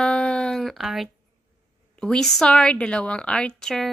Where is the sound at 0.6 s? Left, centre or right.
Centre.